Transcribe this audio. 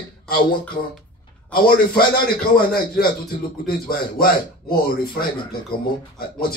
Àwọn kan, àwọn refinery kan wà Nàìjíríà tó ti liquidate báyìí. Why? Wọn ò refine kankan mọ́, wọ́n ti.